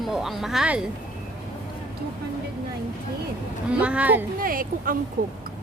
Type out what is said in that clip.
Mo, ang mahal. 219. Ang mahal. Cook na eh, kung ang cook.